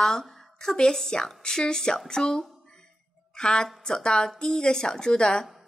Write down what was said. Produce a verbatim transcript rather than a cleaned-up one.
特别想吃小猪，他走到第一个小猪的。